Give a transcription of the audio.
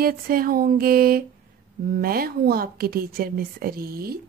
से होंगे। मैं हूं आपकी टीचर मिस अरीज।